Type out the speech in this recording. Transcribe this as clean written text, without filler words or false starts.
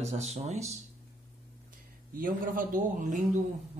Atualizações. E é um gravador lindo,